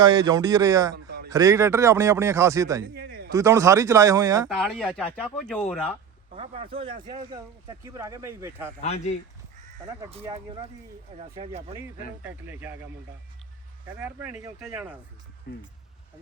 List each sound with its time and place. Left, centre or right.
0.0 s speech: centre
2.8 s a sound: right
3.3 s speech: centre
4.4 s speech: centre
6.3 s speech: centre
8.8 s speech: left
10.1 s speech: centre
12.2 s speech: centre
14.0 s speech: centre
15.5 s speech: left